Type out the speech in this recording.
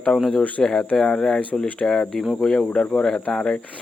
উনি ধরছে হাতে আরে আই 40 টাকা দিমু কইয়া উঠার পরে হাতে আরে।